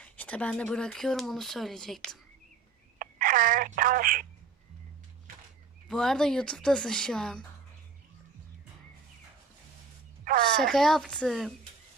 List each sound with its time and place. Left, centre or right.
0.0 s speech: centre
3.0 s speech: right
5.9 s speech: centre
10.2 s speech: right
10.6 s speech: centre